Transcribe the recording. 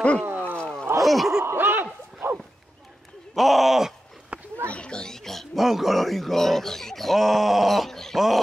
Oh! Mongolorinko. Oh! Oh!